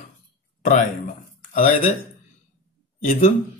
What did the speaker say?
prime. അതായത് ഇതും.